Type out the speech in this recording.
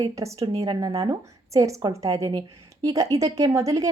ಲೀಟ್ರಷ್ಟು ನೀರನ್ನು ನಾನು ಸೇರಿಸ್ಕೊಳ್ತಾ ಇದ್ದೀನಿ. ಈಗ ಇದಕ್ಕೆ ಮೊದಲಿಗೆ.